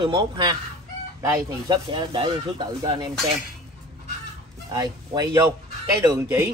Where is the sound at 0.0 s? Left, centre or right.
Centre.